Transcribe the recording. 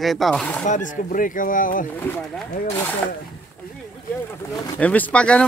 Kita, oh. Madiskubre ka ba, oh. Imbis pa ganun.